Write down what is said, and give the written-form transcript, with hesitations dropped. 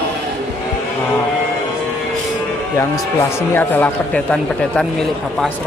Nah, yang sebelah sini adalah pedetan-pedetan milik Bapak Asro.